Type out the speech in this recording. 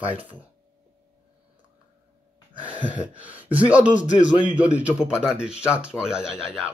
Fight for. You see, all those days when you just dey jump up and down, dey shout, oh, yeah.